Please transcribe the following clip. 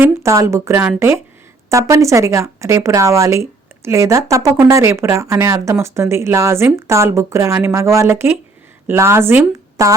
తాల్ బుక్రా అంటే తప్పనిసరిగా రేపు రావాలి లేదా తప్పకుండా రేపు రా అనే అర్థం వస్తుంది. లాజిమ్ తాల్ బుక్రా అని మగవాళ్ళకి, లాజిమ్ తాల్.